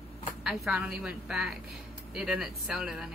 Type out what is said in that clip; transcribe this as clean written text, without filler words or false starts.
I finally went back. They didn't sell it anymore.